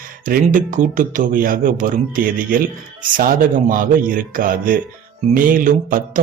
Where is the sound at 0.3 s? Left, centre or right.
Right.